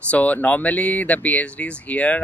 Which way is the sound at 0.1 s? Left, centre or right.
Left.